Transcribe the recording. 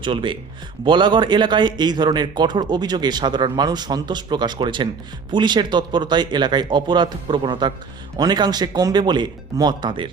চলবে। বলাগড় এলাকায় এই ধরনের কঠোর অভিযোগে সাধারণ মানুষ সন্তোষ প্রকাশ করেছেন। পুলিশের তৎপরতায় এলাকায় অপরাধ প্রবণতা অনেকাংশে কমবে বলে মত তাঁদের।